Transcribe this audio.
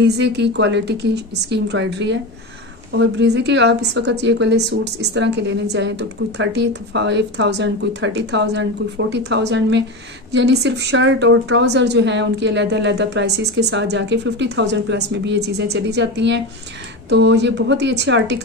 ब्रीज़े की क्वालिटी की इसकी एम्ब्रॉयडरी है। और ब्रीज़े के आप इस वक्त ये वाले सूट्स इस तरह के लेने जाएँ तो कोई 35,000, कोई 30,000, कोई 40,000 में, यानी सिर्फ शर्ट और ट्राउज़र जो है उनकी अलहदा अलहदा प्राइसेस के साथ जाके 50,000 प्लस में भी ये चीज़ें चली जाती हैं। तो ये बहुत ही अच्छे आर्टिकल।